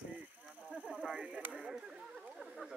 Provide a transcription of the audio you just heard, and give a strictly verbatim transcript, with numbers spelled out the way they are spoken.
Finalement, faut pas être.